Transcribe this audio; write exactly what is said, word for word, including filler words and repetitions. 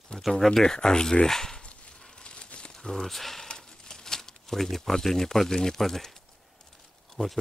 В этом году их аж две. Вот. Ой, не падай, не падай, не падай. Вот.